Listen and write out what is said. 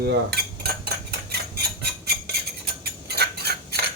ลือ